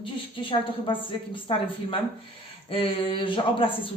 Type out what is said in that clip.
Gdzieś, ale to chyba z jakimś starym filmem, że obraz jest.